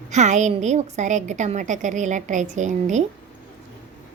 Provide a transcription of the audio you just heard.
Hi అండి, ఒకసారి egg టమాటా curry ఇలా ట్రై చేయండి.